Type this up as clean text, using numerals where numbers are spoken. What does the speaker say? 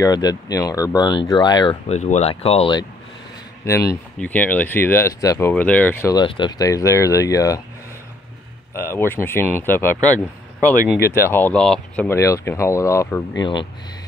Yard that, you know, or burn dryer is what I call it. Then you can't really see that stuff over there, so that stuff stays there. The wash machine and stuff, I probably can get that hauled off. Somebody else can haul it off, or, you know,